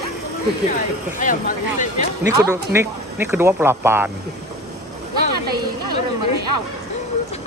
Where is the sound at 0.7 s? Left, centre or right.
Left.